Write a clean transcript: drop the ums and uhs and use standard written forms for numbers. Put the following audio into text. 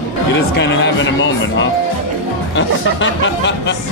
You're just kind of having a moment, huh?